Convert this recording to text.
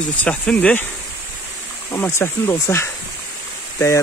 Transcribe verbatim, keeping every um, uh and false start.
Çətindir. Amma çətin də olsa dəyər.